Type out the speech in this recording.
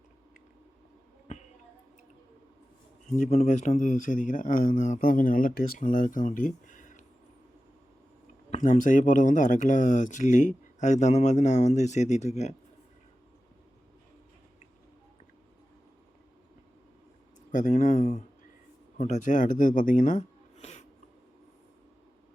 இஞ்சி பூண்டு பேஸ்ட் வந்து சேர்த்திக்கிறேன். அப்போ தான் கொஞ்சம் நல்லா டேஸ்ட் நல்லா இருக்க வேண்டி. நம்ம செய்ய போகிறது வந்து 1/2 கிலோ சில்லி, அதுக்கு தகுந்த மாதிரி நான் வந்து சேர்த்திட்ருக்கேன். பார்த்திங்கன்னா போட்டாச்சு. அடுத்தது பார்த்திங்கன்னா.